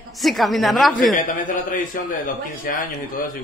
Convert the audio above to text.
Sí, caminan rápido. Sí, que también está la tradición de los 15 años y todo eso.